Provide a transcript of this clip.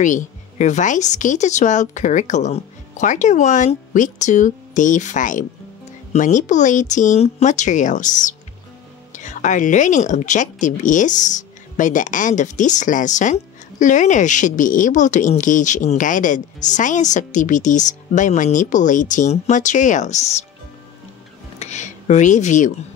3, Revised K-12 Curriculum, Quarter 1, Week 2, Day 5. Manipulating Materials. Our learning objective is, by the end of this lesson, learners should be able to engage in guided science activities by manipulating materials. Review.